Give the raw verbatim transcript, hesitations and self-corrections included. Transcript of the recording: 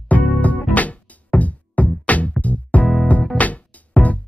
(no speech)